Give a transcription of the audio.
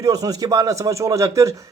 Biliyorsunuz ki Varna Savaşı olacaktır.